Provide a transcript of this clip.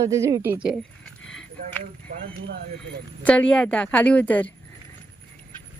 तुझे टीचर. चल ये आता खाली उतर.